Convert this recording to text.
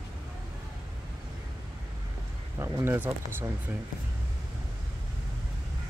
That one there's up to something.